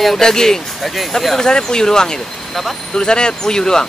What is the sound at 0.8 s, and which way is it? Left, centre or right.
Speech, centre.